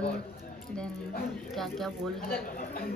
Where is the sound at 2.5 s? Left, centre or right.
Left.